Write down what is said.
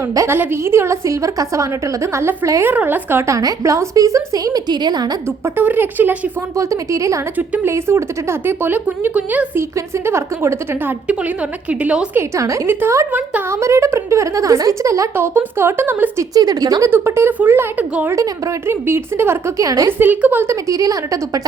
ഉണ്ട്. നല്ല വീതിയുള്ള സിൽവർ കസവാണിട്ടുള്ളത്. നല്ല ഫ്ലെയർ ഉള്ള സ്കേർട്ടാണ്. ബ്ലൗസ് പീസും സെയിം മെറ്റീരിയൽ ആണ്. ദുപ്പട്ട ഒരു രക്ഷയില്ല, ഷിഫോൺ പോലത്തെ മെറ്റീരിയൽ ആണ്. ചുറ്റും ലേസ് കൊടുത്തിട്ടുണ്ട്. അതേപോലെ കുഞ്ഞു കുഞ്ഞു സീക്വൻസിന്റെ വർക്കും കൊടുത്തിട്ടുണ്ട്. അടിപൊളി എന്ന് പറഞ്ഞാൽ കിഡിലോ സ്കേറ്റ് ആണ്. ഇനി തേർഡ് വൺ താമരയുടെ പ്രിന്റ് വരുന്നതാണ്. സ്റ്റിച്ചഡ് അല്ല, ടോപ്പും സ്കേർട്ടും നമ്മൾ സ്റ്റിച്ച് ചെയ്തെടുക്കണം. ഇതിന്റെ ദുപ്പട്ടയിൽ ഫുൾ ആയിട്ട് ഗോൾഡൻ എംബ്രോയിഡറിയും ബീഡ്സിന്റെ വർക്കൊക്കെയാണ്. സിൽക്ക് പോലത്തെ മെറ്റീരിയൽ ആണ് കേട്ടോ ദുപ്പട്ട.